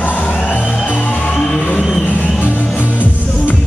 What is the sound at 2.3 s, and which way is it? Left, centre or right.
Music, left.